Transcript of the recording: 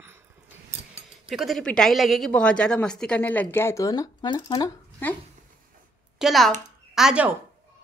Pico तेरी पिटाई लगेगी, बहुत ज़्यादा मस्ती करने लग गया है तो, है ना, है ना, है ना, है। चलो आओ, आ जाओ।